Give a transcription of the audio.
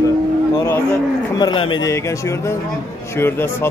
Tarozi qimirlamaydi ekan shu yerda. Shu yerda.